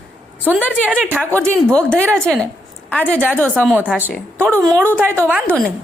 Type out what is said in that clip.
સુંદરજી આજે ઠાકોરજીને ભોગ ધૈરા છે ને, આજે જાજો સમો થશે, થોડું મોડું થાય તો વાંધો નહીં.